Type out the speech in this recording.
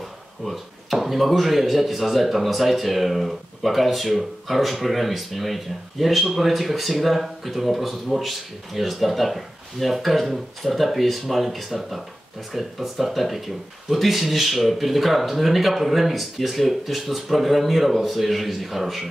Вот. Не могу же я взять и создать там на сайте вакансию «хороший программист», понимаете? Я решил подойти, как всегда, к этому вопросу творчески. Я же стартапер. У меня в каждом стартапе есть маленький стартап. Так сказать, под стартапики. Вот ты сидишь перед экраном, ты наверняка программист. Если ты что-то спрограммировал в своей жизни хорошее.